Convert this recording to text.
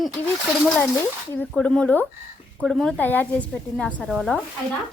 ఇవి కుడుములు అండి. ఇవి కుడుములు తయారు చేసి పెట్టింది ఆ సర్వలో.